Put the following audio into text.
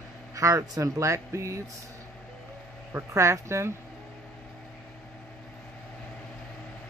Hearts and black beads for crafting.